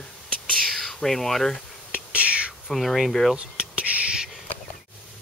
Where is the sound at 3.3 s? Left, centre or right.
Right.